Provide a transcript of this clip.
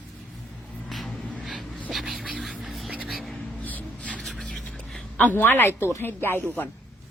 เอาหัวไหลตูดให้ยายดูก่อน